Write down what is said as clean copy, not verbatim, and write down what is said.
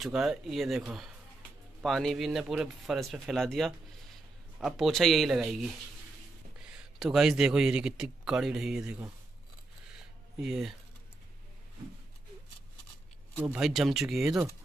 चुका है। ये देखो पानी भी इनने पूरे फर्श पे फैला दिया, अब पोछा यही लगाएगी। तो गाइस देखो ये रही कितनी गाड़ी रही है, देखो ये तो भाई जम चुकी है ये तो।